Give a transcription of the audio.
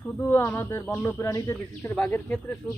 শুধু আমাদের বন্যপ্রাণীদের, বিশেষ করে বাঘের ক্ষেত্রে শুধু।